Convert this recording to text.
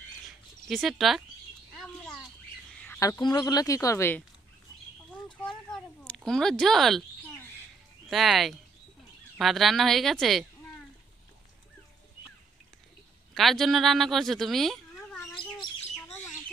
কিসের টক? আর কুমড়োগুলো কি করবে? কুমড়োর ঝোল। তাই ভাত রান্না হয়ে গেছে? কার জন্য রান্না করছো তুমি?